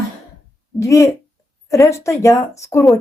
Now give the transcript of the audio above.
Дві решта я скорочу.